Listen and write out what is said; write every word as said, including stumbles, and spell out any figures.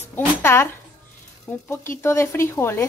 Untar un poquito de frijoles.